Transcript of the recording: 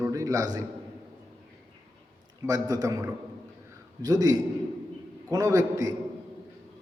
লাজিম, বাধ্যতামূলক। যদি কোনো ব্যক্তি